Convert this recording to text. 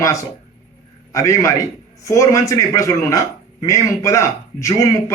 மாதம். அதே மாதிரி 4 மந்த்ஸ்னு எப்போ சொல்லணும்னா மே 30, ஜூன் 30.